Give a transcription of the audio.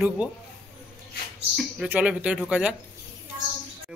ঢুকবো, চলো ভেতরে ঢোকা যাক।